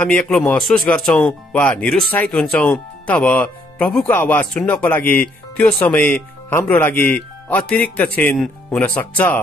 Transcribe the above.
हामी एक्लो महसुस गर्छौं वा निरुत्साहित हुन्छौं, तब प्रभुको आवाज सुन्नको लागि त्यो समय हाम्रो लागि अतिरिक्त क्षण हुन सक्छ।